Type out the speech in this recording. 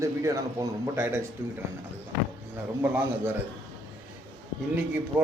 Video என்னால் போகணும், ரொம்ப டயர்டாச்சு, தூங்கிட்டேன் நான். அதுக்கு தான் ஓகேங்களா, ரொம்ப லாங் அது வேறு. அது இன்றைக்கி.